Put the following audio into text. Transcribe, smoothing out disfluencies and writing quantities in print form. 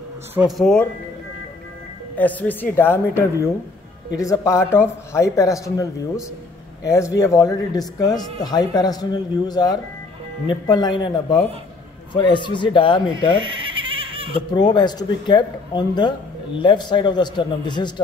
For 4 SVC diameter view, it is a part of high parasternal views. As we have already discussed, the high parasternal views are nipple line and above. For SVC diameter, the probe has to be kept on the left side of the sternum. This is